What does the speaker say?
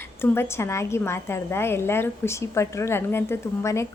ತುಂಬ ಚೆನ್ನಾಗಿ ಮಾತಾಡ್ದ, ಎಲ್ಲರೂ ಖುಷಿಪಟ್ಟರು. ನನಗಂತೂ ತುಂಬಾ.